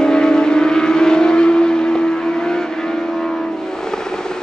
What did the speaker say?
(no speech)